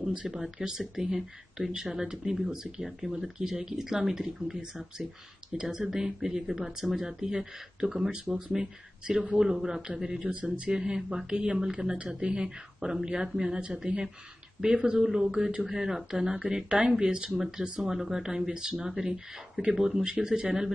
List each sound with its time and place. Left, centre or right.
0.3 s speech: centre
10.2 s speech: right